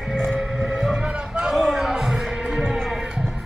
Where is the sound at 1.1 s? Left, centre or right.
Right.